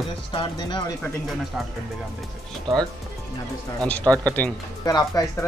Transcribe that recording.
Start देना है और ये कटिंग करना स्टार्ट कर देगा, आप देख सकते हैं। स्टार्ट यहाँ पे start and start cutting. अगर आपका इस तरह।